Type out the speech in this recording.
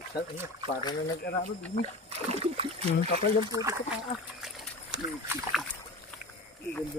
Para na nag-araro din eh. Kapal ng puto sa paa. Ganda.